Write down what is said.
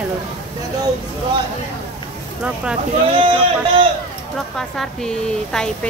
Lur. Vlog pagi ini vlog pasar di Taipei.